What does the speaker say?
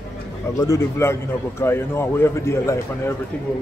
I go do the vlog, you know, because you know, we everyday life and everything we